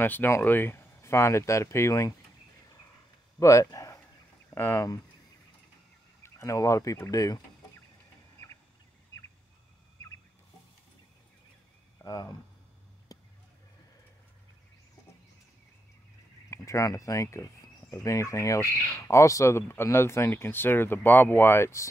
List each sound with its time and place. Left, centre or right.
0.0 s speech: left
3.3 s speech: left
4.6 s speech: left
6.2 s speech: left
12.0 s speech: left
13.1 s a sound: left
16.4 s speech: left